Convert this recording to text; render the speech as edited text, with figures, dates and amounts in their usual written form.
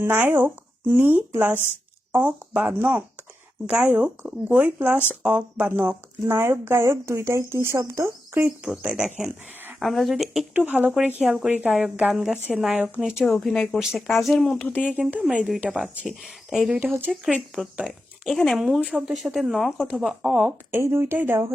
নায়ক নি প্লাস অক বা নক, গায়ক গই প্লাস অক বা নক। নায়ক গায়ক দুইটাই কি শব্দ? কৃৎ প্রত্যয়। দেখেন আমরা যদি একটু ভালো করে খেয়াল করি, গায়ক গান গাচ্ছে, নায়ক নিশ্চয় অভিনয় করছে, কাজের মধ্য দিয়ে কিন্তু আমরা এই দুইটা পাচ্ছি। তাই এই দুইটা হচ্ছে কৃৎ প্রত্যয়। এখানে মূল শব্দের সাথে নক অথবা অক এই দুইটাই দেওয়া।